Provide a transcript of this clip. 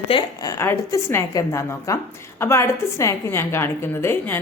അടുത്ത സ്നാക്ക് എന്താണെന്ന് നോക്കാം. അപ്പോൾ അടുത്ത സ്നാക്ക് ഞാൻ കാണിക്കുന്നത്, ഞാൻ